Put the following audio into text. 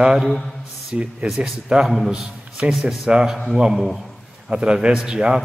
Se exercitarmos-nos sem cessar no amor, através de atos.